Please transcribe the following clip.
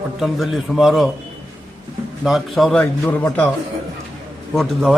ಪಟ್ಟಣದಲ್ಲಿ ಸುಮಾರು 4500 ಮಟ್ಟ ಓಟ್ ಇದ್ದಾವೆ.